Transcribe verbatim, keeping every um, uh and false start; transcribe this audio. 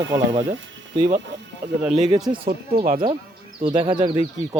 কলার বাজার। তো এই বাজারটা লেগেছে, ছোট্ট বাজার। তো দেখা যাক দেখি কি।